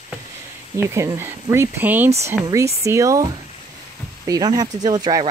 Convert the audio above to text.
You can repaint and reseal, but you don't have to deal with dry rot.